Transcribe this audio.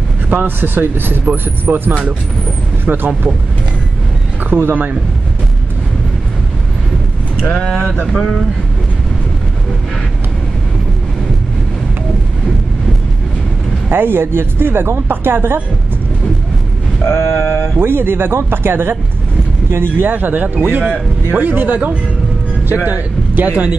Je pense que c'est ça, c'est ce petit bâtiment-là. Je me trompe pas. Quelque chose de même. T'as peur. Hey, y a-tu des wagons de parquet à droite? Oui, il y a des wagons de parquet à droite. Il y a un aiguillage à droite. Oui, il y a des wagons. Check, t'as un